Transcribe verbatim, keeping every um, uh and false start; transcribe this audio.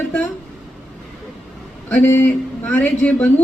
કરતા અને મારે જે બનવું.